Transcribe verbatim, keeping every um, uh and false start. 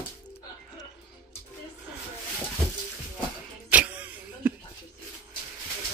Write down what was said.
This is where our actors walk against in motion capture suits.